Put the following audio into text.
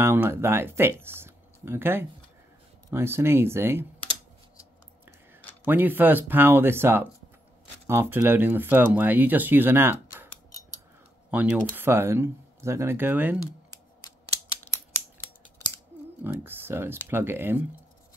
Like that, it fits. Okay, nice and easy. When you first power this up after loading the firmware, you just use an app on your phone. Is that going to go in? Like so. Let's plug it in.